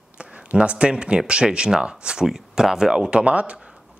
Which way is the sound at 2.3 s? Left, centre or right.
Centre.